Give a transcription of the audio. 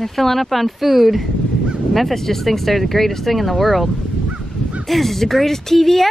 They're filling up on food. Memphis just thinks they're the greatest thing in the world. This is the greatest TV